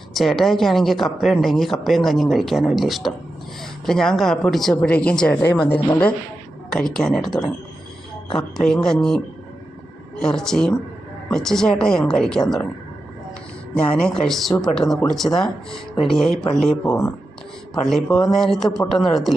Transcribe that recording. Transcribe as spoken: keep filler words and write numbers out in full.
ചേട്ടായിക്കാണെങ്കിൽ കപ്പയുണ്ടെങ്കിൽ കപ്പയും കഞ്ഞിയും കഴിക്കാൻ വലിയ ഇഷ്ടം. പക്ഷേ ഞാൻ കാപ്പി കുടിച്ചപ്പോഴേക്കും ചേട്ടായി വന്നിരുന്നുകൊണ്ട് കഴിക്കാനായിട്ട് തുടങ്ങി. കപ്പയും കഞ്ഞിയും ഇറച്ചിയും വെച്ച് ചേട്ടായി അങ്ങ് കഴിക്കാൻ തുടങ്ങി. ഞാൻ കഴിച്ചു, പെട്ടെന്ന് കുളിച്ചതാ റെഡിയായി പള്ളിയിൽ പോകുന്നു. പള്ളിയിൽ പോകുന്ന നേരത്ത് പൊട്ടൊന്നും ഇടത്തില്ല.